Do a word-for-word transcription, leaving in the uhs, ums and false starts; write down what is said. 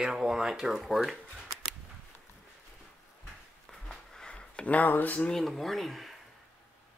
A whole night to record. But now this is me in the morning.